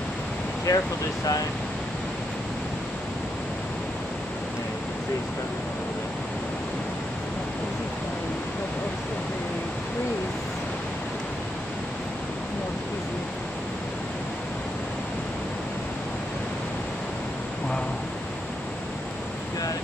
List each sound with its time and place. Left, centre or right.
0.7 s speech: left